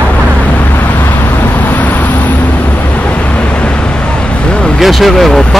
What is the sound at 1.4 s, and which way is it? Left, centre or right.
Vehicle, left.